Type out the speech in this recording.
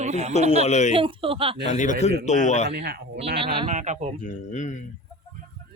ครึ่งตัวเลย ครึ่งตัว ทันทีละครึ่งตัว ครับนี่ฮะโอ้โหน่าทานมากครับผม อืม